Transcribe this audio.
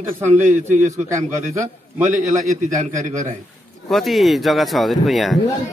कन्स्ट्रक्सनले चाहिँ यसको काम गर्दैछ। मैले यसलाई यति जानकारी गराएँ। कति जग्गा छ हजुरको यहाँ?